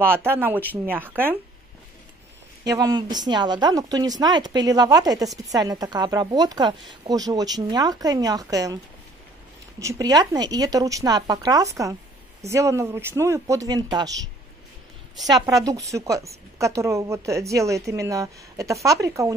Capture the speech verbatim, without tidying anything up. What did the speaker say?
Вата, она очень мягкая. Я вам объясняла, да, но кто не знает, пелли лавата — это специальная такая обработка. Кожа очень мягкая, мягкая. Очень приятная. И это ручная покраска, сделана вручную под винтаж. Вся продукцию, которую вот делает именно эта фабрика, у